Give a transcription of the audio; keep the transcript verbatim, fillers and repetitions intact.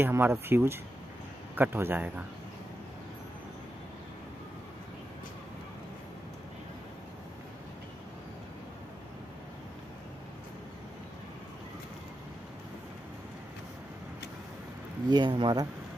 हमारा fuse cut हो जाएगा। ये है हमारा।